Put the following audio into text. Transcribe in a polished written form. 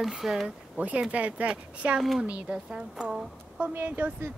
森，我现在在夏慕尼的山峰，后面就是。